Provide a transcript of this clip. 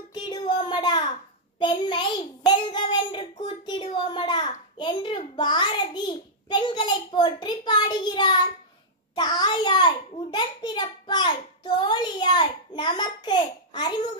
கூத்திடுவோமடா, பெண்மை வெல்கவென்று கூத்திடுவோமடா என்று பாரதி பெண்களை போற்றி பாடுகிறார். தாயாய், உடன்பிறப்பாய், தோழியாய் நமக்கு அறிமுக.